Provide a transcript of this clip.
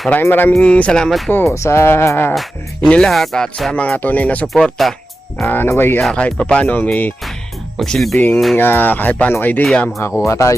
Maraming maraming salamat po sa inyo lahat at sa mga tunay na suporta. Naway kahit papano may magsilbing kahit paano idea makakuha tayo.